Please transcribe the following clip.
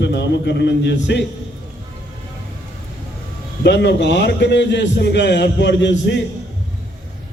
నామకరణం చేసి దాన్ని ఒక ఆర్గనైజేషన్గా ఏర్పాటు చేసి.